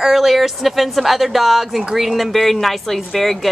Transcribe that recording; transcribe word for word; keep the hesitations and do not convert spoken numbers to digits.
Earlier, sniffing some other dogs and greeting them very nicely. He's very good.